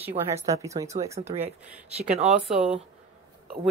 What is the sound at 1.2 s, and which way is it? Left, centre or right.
Speech, right.